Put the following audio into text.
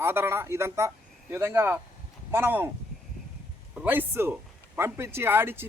ఆదరణ ఇదంతా. ఈ విధంగా మనం రైస్ పంపించి ఆడిచి.